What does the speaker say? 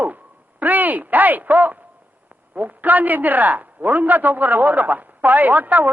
3 டேய் 4. உட்கார்ந்து எந்திரா, ஒழுங்கா தோப்புற. போங்கப்பா. 5. போட்டா.